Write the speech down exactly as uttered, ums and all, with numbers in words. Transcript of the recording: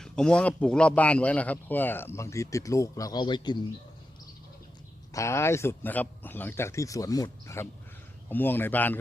มะม่วงก็ปลูกรอบบ้านไว้แล้วครับเพราะว่าบางทีติดลูกเราก็เอาไว้กิน ท้ายสุดนะครับ หลังจากที่สวนหมดนะครับ มะม่วงในบ้าน